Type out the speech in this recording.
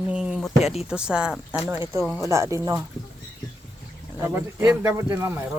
Kaming mutya dito sa ano ito, wala din no. Wala din to. Dapat yan ang mayroon.